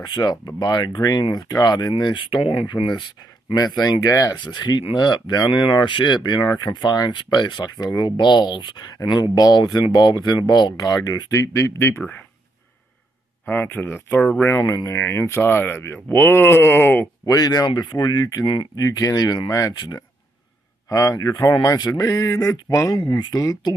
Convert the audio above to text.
Ourselves, but by agreeing with God in these storms, when this methane gas is heating up down in our ship, in our confined space, like the little balls and little ball within a ball within a ball, God goes deep, deep, deeper, huh, to the third realm in there, inside of you. Whoa, way down before you can't even imagine it. Huh? Your carnal mind said, man, that's my own stuff. Don't